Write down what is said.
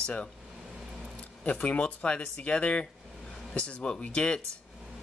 So if we multiply this together, this is what we get.